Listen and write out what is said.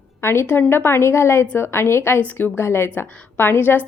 आणि थंड पाणी घालायचं आणि एक आईस क्यूब घालायचा. पाणी जास्त.